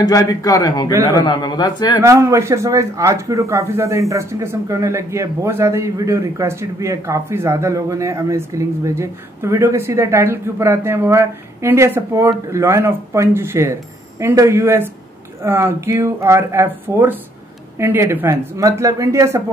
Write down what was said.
Enjoy भी कर रहे होंगे। मेरा नाम है मुदस्सिर, मैं हूं मुबश्शिर। सो गाइस, आज की वीडियो काफी ज्यादा इंटरेस्टिंग किस्म की होने लगी है। बहुत ज्यादा ये वीडियो रिक्वेस्टेड भी है, काफी ज्यादा लोगों ने हमें इसके लिंक्स भेजे। तो वीडियो के सीधे टाइटल के ऊपर आते हैं, वो है India support lion of Panjshir, Indo US QRF force India defence. मतलब इंडिया सपोर्ट।